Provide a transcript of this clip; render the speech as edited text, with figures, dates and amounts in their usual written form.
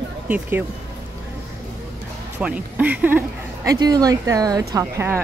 He's cute. 20. I do like the top hat.